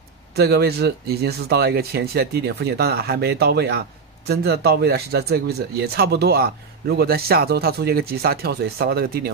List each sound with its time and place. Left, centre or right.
0.4 s a man's voice: right